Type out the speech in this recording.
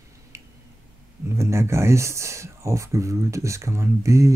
Und wenn der Geist aufgewühlt ist, kann man beten.